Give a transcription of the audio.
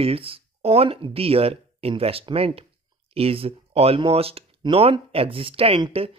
Yields on their investment is almost non-existent.